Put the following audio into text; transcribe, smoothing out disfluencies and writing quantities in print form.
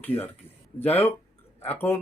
কি আর কি। যাই হোক, এখন।